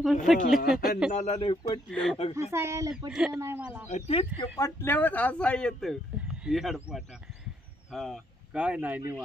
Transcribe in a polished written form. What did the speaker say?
पण पटलं. अण्णाला लय पटलं बघ. हसायला पटलं नाही मला. तेच की, पटल्यावर हसा येत येडपाटा. हा, काय नाही, निवांत.